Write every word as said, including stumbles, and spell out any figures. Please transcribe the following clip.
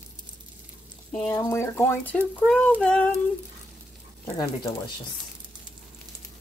And we are going to grill them. They're gonna be delicious.